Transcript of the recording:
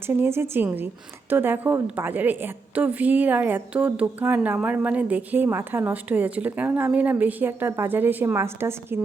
নিয়েছি চিংড়ি। তো দেখো বাজারে এত ভিড় আর এত দোকান, আমার মানে দেখেই মাথা নষ্ট হয়ে যাচ্ছিলো। কেননা আমি না বেশি একটা বাজারে এসে মাছ টাছ।